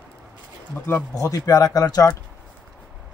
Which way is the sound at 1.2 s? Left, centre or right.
Left.